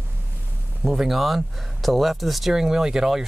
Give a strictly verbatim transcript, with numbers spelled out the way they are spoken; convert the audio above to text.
Moving on to the left of the steering wheel, you get all your